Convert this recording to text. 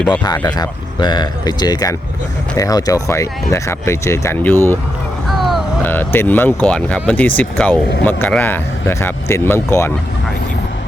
บ่พลาดนะครับ ไปเจอกัน ให้เฮาเจ้าข่อยนะครับ ไปเจอกันอยู่ เต็นท์มังกรครับ วันที่19มกรานะครับ เต็นท์มังกร